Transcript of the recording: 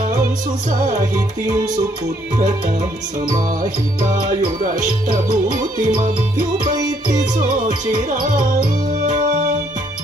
सुसाहितीं सुपुत्रतां समाहितायुरष्टभूतिमभ्युपैति सोचिरा।